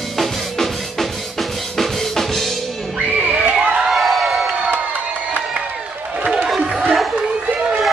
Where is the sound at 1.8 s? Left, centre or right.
Centre.